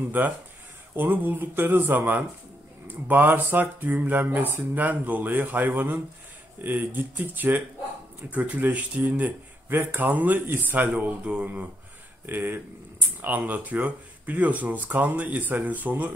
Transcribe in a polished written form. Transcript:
Da onu buldukları zaman bağırsak düğümlenmesinden dolayı hayvanın gittikçe kötüleştiğini ve kanlı ishal olduğunu anlatıyor. Biliyorsunuz kanlı ishalin sonu